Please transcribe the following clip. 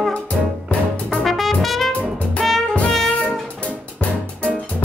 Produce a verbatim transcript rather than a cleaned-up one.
(no speech)